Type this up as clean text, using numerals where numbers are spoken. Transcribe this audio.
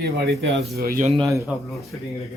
বাড়িতে আসবে, ওই জন্য সব লোডশেডিং রেখে।